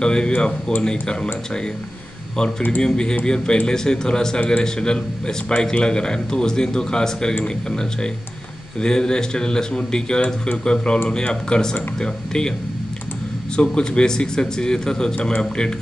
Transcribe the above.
कभी भी आपको नहीं करना चाहिए। और प्रीमियम बिहेवियर पहले से ही थोड़ा सा अगर स्ट्रेडल स्पाइक लग रहा है तो उस दिन तो खास करके नहीं करना चाहिए। धीरे धीरे straddle smooth DK हो रहा है तो फिर कोई प्रॉब्लम नहीं, आप कर सकते हो, ठीक है। सो कुछ बेसिक सा चीज़ें था, सोचा मैं अपडेट।